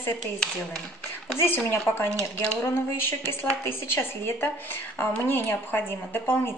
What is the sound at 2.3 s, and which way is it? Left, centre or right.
A woman's voice, left.